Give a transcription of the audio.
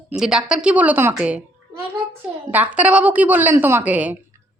দি doctor কি বললো তোমাকে? ডাক্তারবাবু কি বললেন তোমাকে?